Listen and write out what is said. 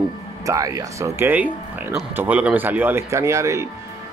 Pantallas, ¿ok? Bueno, esto fue lo que me salió al escanear el